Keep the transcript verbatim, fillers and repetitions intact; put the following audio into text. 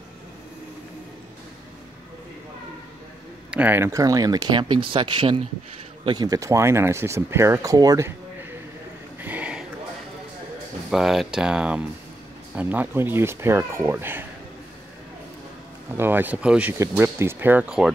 All right, I'm currently in the camping section looking for twine, and I see some paracord. But um, I'm not going to use paracord. Although I suppose you could rip these paracord.